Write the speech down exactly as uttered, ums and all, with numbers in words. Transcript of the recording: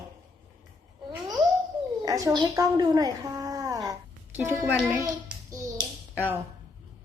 อ่ะโชว์ให้กล้องดูหน่อยค่ะ กินทุกวันไหม เอา